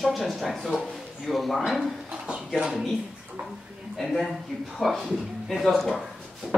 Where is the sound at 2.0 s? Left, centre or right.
Centre.